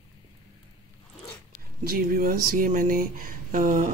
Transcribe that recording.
जी viewers, ये मैंने